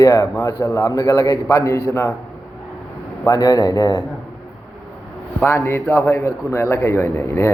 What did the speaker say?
মাশাআল্লাহ। আপনার এলাকায় কি পানি হয়েছে না? পানি হয় নাই না? পানি তো এবার কোনো এলাকায় হয় নাই।